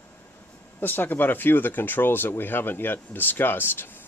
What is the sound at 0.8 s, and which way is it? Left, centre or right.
Speech, left.